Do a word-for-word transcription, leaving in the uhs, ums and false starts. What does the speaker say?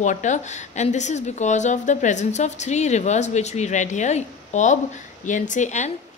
Water, and this is because of the presence of three rivers which we read here, Ob, Yenisei and